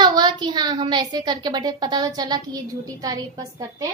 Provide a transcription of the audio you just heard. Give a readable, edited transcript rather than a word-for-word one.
हुआ कि हाँ हम ऐसे करके बैठे, पता तो चला कि ये झूठी तारीफ बस करते हैं।